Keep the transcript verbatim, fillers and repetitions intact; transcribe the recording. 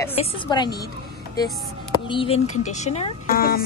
This is what I need. This leave-in conditioner. Um.